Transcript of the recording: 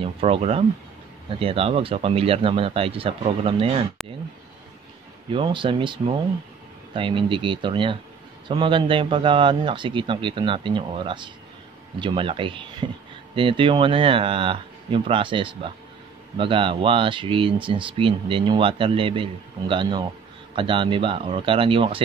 Yung program na tinatawag. So, familiar naman na tayo sa program na yan. Then, yung sa mismong time indicator niya. So, maganda yung pagkakaano niya kasi kitang-kita natin yung oras. Medyo malaki. Then, ito yung ano niya, yung process ba. Baga, wash, rinse, and spin. Then, yung water level, kung gaano kadami ba. Or karaniwan kasi.